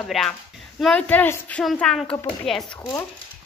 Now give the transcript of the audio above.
Dobra. No i teraz sprzątanko po piesku.